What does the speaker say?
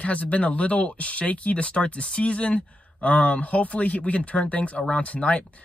Has been a little shaky to start the season. Hopefully we can turn things around tonight.